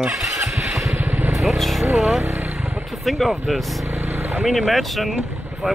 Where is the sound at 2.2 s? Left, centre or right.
Right.